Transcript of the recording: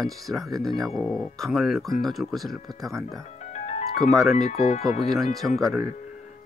짓을 하겠느냐고 강을 건너줄 것을 부탁한다. 그 말을 믿고 거북이는 전갈을